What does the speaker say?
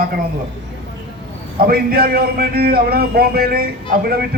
ആക്കണമെന്ന് പറഞ്ഞു. അപ്പൊ India government അവിടെ ബോംബെയിൽ അഫിഡവിറ്റ്.